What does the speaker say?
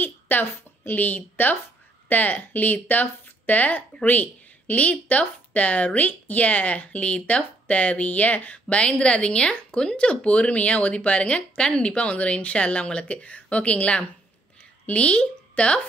Tough லி tough த லி tough த ரி லி tough த ரி ய லி தஃப் த ரி ய. பயந்துடாதீங்க, கொஞ்சம் பொறுமையாக ஓதி பாருங்க, கண்டிப்பாக வந்துடும் இன்ஷா அல்லாஹ் உங்களுக்கு. ஓகேங்களா? லி தஃப்.